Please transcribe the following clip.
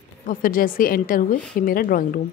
और फिर जैसे ही एंटर हुए, ये मेरा ड्राइंग रूम।